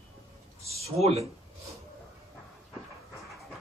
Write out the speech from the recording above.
Swollen.